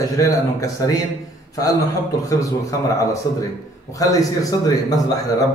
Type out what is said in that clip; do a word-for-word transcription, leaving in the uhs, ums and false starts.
اجريه لأنه مكسرين، فقال لهم حطوا الخبز والخمر على صدري وخلي يصير صدري مذبح للرب.